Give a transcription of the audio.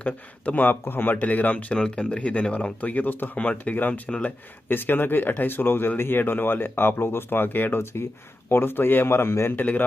तो मैं आपको हमारे टेलीग्राम चैनल के अंदर ही देने वाला हूँ। तो ये दोस्तों हमारा टेलीग्राम चैनल है, इसके अंदर कई 2800 लोग जल्दी ही ऐड होने वाले हैं। आप लोग दोस्तों आके ऐड हो चाहिए। और दोस्तों ये हमारा मेन टेलीग्राम।